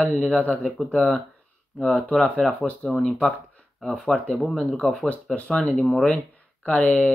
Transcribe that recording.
Data trecută tot la fel a fost un impact foarte bun, pentru că au fost persoane din Moroeni care